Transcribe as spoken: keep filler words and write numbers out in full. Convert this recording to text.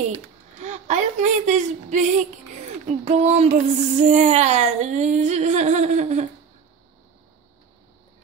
I've made this big glump of sand.